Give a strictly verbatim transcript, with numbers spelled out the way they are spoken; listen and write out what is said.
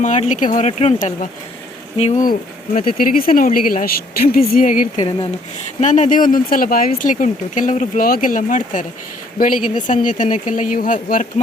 ಮಾಡಲಿಕ್ಕೆ ಹೊರಟ್ರುಂಟಲ್ವ ನೀವು, ಮತ್ತು ತಿರುಗಿಸ ನೋಡಲಿಕ್ಕಿಲ್ಲ, ಅಷ್ಟು ಬ್ಯುಸಿಯಾಗಿರ್ತೇನೆ ನಾನು. ನಾನು ಅದೇ ಒಂದೊಂದು ಸಲ ಭಾವಿಸ್ಲಿಕ್ಕೆ ಉಂಟು, ಕೆಲವರು ಬ್ಲಾಗ್ ಎಲ್ಲ ಮಾಡ್ತಾರೆ, ಬೆಳಗಿಂದ ಸಂಜೆ ತನಕೆಲ್ಲ ಈ ವರ್ಕ್.